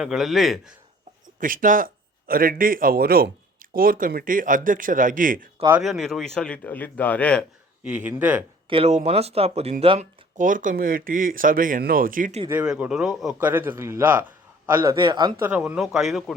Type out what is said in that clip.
ದಿನಗಳಲ್ಲಿ ಕೃಷ್ಣಾರೆಡ್ಡಿ ಅವರು core committee ಅಧ್ಯಕ್ಷರಾಗಿ ಕಾರ್ಯನಿರ್ವಹಿಸಲಿದ್ದಾರೆ. ಈ ಹಿಂದೆ ಕೆಲವು ಮನಸ್ತಾಪದಿಂದ ಕೋರ್ ಕಮಿಟಿ ಸಭೆಯನ್ನು ಜಿ.ಟಿ. ದೇವೇಗೌಡರು ಕರೆದಿರಲಿಲ್ಲ. ಅಲ್ಲದೆ ಅಂತರವನ್ನು ಕಾಯ್ದುಕೊಂಡು.